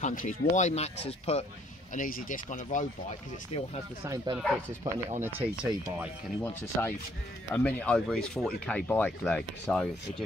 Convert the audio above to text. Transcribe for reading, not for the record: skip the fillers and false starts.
Countries. Why Max has put an EZDisk on a road bike, because it still has the same benefits as putting it on a TT bike, and he wants to save a minute over his 40k bike leg, so it just